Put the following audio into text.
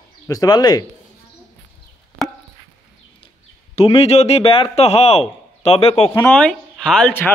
বুঝতে পারলে? তুমি যদি ব্যর্থ হও তবে কখনোই হাল ছাড়।